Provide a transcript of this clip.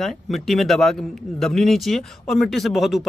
मिट्टी में दबनी नहीं चाहिए और मिट्टी से बहुत ऊपर।